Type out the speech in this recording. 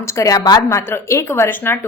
કર્યા બાદ માત્ર એક વર્ષના.